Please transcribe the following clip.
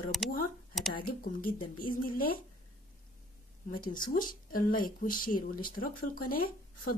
جربوها هتعجبكم جدا بإذن الله. وما تنسوش ال like وال share والاشتراك في القناة.